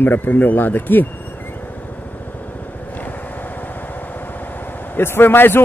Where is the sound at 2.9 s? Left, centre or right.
Left.